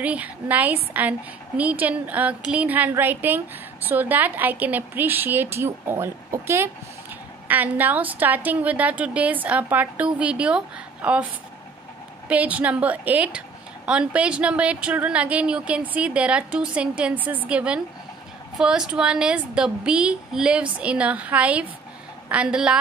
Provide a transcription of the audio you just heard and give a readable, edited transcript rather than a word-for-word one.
Nice and neat and clean handwriting so that I can appreciate you all. Okay, and now starting with our today's part 2 video of page number 8. On page number 8, children, again you can see there are two sentences given. First one is the bee lives in a hive, and the